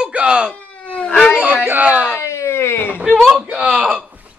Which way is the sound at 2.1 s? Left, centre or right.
Left.